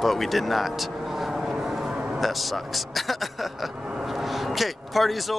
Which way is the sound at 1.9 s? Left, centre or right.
Right.